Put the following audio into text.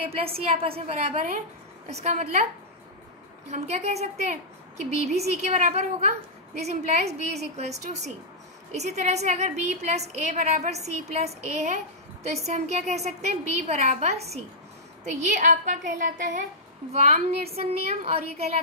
ए plus सी आपस में बराबर है, इसका मतलब हम क्या कह सकते हैं कि बी भी सी के बराबर होगा। This implies B is equals to C। इसी तरह से अगर बी प्लस ए बराबर सी प्लस ए है तो इससे हम क्या कह सकते हैं, बी बराबर सी। तो ये आपका कहलाता है वाम निरसन नियम और ये कहलाता